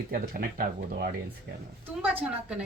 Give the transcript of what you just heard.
ರೀತಿ ಅದು ಕನೆಕ್ಟ್ ಆಗ್ಬೋದು ಆಡಿಯನ್ಸ್ಗೆ ಅನ್ನೋದು? ತುಂಬಾ ಚೆನ್ನಾಗಿ ಕನೆಕ್ಟ್.